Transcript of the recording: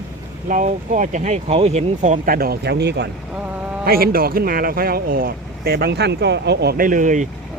เราก็จะให้เขาเห็นฟอร์มตาดอกแถวนี้ก่อน อ๋อ ให้เห็นดอกขึ้นมาเราค่อยเอาออก แต่บางท่านก็เอาออกได้เลย